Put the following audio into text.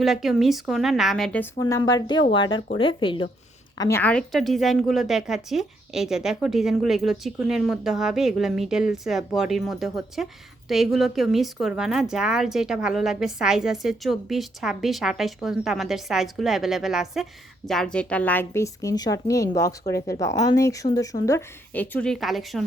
এগুলো কেউ মিস করো না, নাম, address, phone number দিয়ে অর্ডার করে ফেললো। আমি আরেকটা ডিজাইনগুলো দেখাচ্ছি। এই যে দেখো ডিজাইনগুলো, এগুলো চিকনের মধ্যে হবে, এগুলো মিডল বডির মধ্যে হচ্ছে। তো এগুলো কেউ মিস করবা না, যার যেটা ভালো লাগবে। সাইজ আছে 24, 26, 28 পর্যন্ত আমাদের সাইজগুলো অ্যাভেলেবেল আছে। যার যেটা লাগবে স্ক্রিনশট নিয়ে ইনবক্স করে ফেলবা। অনেক সুন্দর সুন্দর এই চুড়ির কালেকশন।